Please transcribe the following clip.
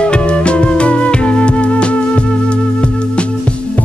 (no speech)